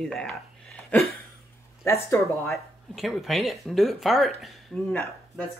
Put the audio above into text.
Do that. That's store-bought. Can't we paint it and do it? Fire it? No, that's